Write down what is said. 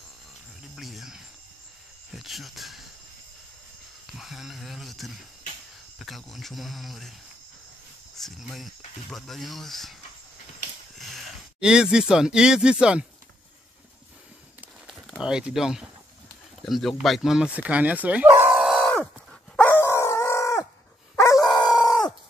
Already bleeding. Headshot. My hand really hurting. Because going through my hand over there. See the blood by the nose. Yeah. Easy, son. Easy, son. Alright, you down. Them dog bite man, my second, yes, right?